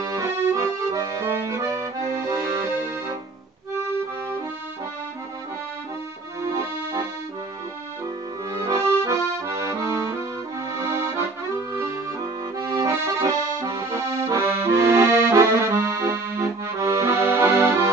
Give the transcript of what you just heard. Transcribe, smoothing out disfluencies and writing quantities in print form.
(no speech)